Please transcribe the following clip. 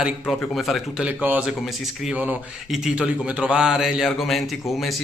proprio come fare tutte le cose, come si scrivono i titoli, come trovare gli argomenti, come si